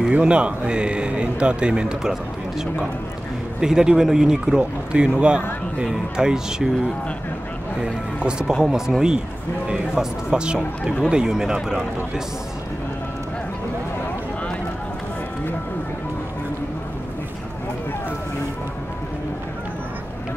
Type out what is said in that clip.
いうような、エンターテインメントプラザというんでしょうか。で、左上のユニクロというのが、大衆、コストパフォーマンスのいい、ファストファッションということで有名なブランドです。